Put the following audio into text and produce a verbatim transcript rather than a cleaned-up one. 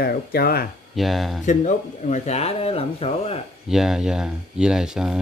Út cho à. Dạ. Xin Út ngoài xã đó làm sổ á. Dạ dạ. Vậy là.